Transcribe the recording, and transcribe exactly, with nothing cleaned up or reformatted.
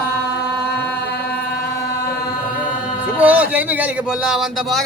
శుభో జన్మి కలిగి బొల్లావంత బాగా.